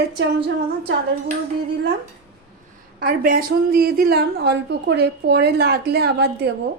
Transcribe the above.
1 চামচের মতো চালের গুঁড়ো দিয়ে দিলাম, আর বেসন দিয়ে দিলাম অল্প করে, পরে লাগলে আবার দেব।